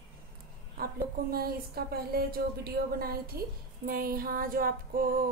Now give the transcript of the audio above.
आप लोग को मैं इसका पहले जो वीडियो बनाई थी, मैं यहाँ जो आपको